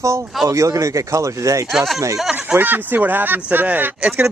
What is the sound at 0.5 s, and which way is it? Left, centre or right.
Speech, right.